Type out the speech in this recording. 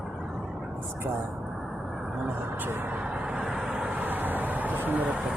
আজকা মনে হচ্ছে। এত সুন্দর একটা।